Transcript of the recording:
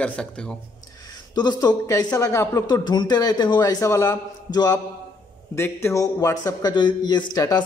कर सकते हो। तो दोस्तों कैसा लगा, आप लोग तो ढूंढते रहते हो ऐसा वाला जो आप देखते हो व्हाट्सएप का जो ये स्टेटस।